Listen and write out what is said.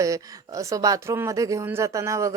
असं बाथरूममध्ये घेऊन जाताना वगैरे.